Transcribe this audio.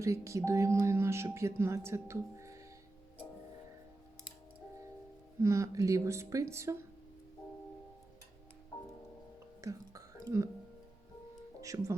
Перекидуємо нашу 15-ту на ліву спицю. Так, щоб вам